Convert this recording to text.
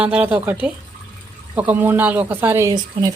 దాని తర్వాత ఒకటి ఒక 3-4 ఒకసారి వేసుకుని.